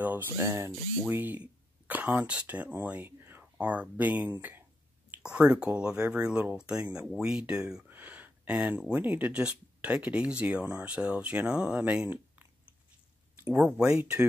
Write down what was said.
And we constantly are being critical of every little thing that we do, and we need to just take it easy on ourselves, you know? I mean, we're way too